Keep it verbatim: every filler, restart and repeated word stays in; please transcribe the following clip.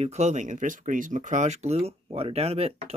Clothing, and first we're going to use Macragge Blue, water down a bit.